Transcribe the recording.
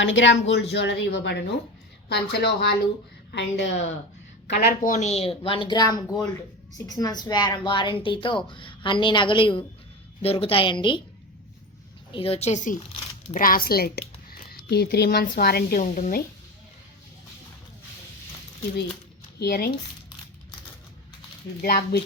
1 gram gold jewellery ఇవ్వబడును. పంచలోహాలు and colour పోని 1 gram gold 6 months వారంటీతో అన్ని నగలు దొరుకుతాయండి. ఇది వచ్చేసి బ్రాస్లెట్. ఇది 3 మంత్స్ వారంటీ ఉంటుంది. ఇవి ear rings, black bit.